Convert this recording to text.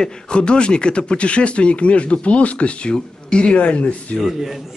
Художник – это путешественник между плоскостью и реальностью.